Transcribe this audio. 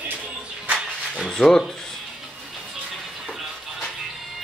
Os outros.